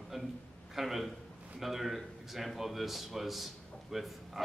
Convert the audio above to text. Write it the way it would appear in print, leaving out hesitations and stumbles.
And kind of another example of this was with